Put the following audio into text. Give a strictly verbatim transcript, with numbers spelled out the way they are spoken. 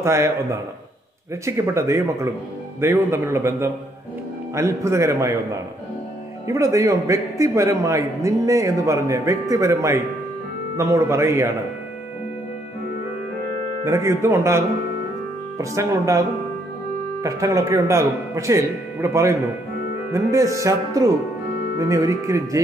ഒന്നാണ്. രക്ഷിക്കപ്പെട്ട ദൈവമക്കളും ദൈവവും തമ്മിലുള്ള ബന്ധം അത്ഭുതകരമായ ഒന്നാണ്. ഇവിടെ ദൈവം വ്യക്തിപരമായി നിന്നെ എന്ന് പറഞ്ഞ് വ്യക്തിപരമായി നമ്മോട് പറയുകയാണ്, നിനക്ക് യുദ്ധമുണ്ടാകും, പ്രശ്നങ്ങളുണ്ടാകും, കഷ്ടങ്ങളൊക്കെ ഉണ്ടാകും. പക്ഷേ ഇവിടെ പറയുന്നു, നിന്റെ ശത്രു നിന്നെ ഒരിക്കലും ജയി